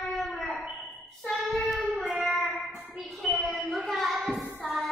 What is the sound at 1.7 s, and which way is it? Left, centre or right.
Music, centre.